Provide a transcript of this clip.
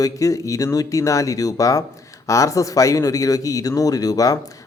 204 രൂപ. RSS 5-ന് ഒരു കിലോയ്ക്ക് 200 രൂപ.